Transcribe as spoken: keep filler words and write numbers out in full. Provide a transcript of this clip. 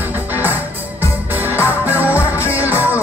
I've been working on.